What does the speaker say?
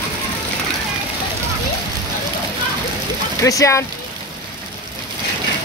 Christian.